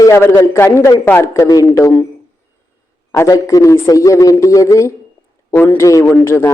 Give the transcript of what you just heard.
அவர்கள் கண்கள் பார்க்க வேண்டும். அதற்கு நீ செய்ய வேண்டியது ஒன்றே ஒன்றுதான்.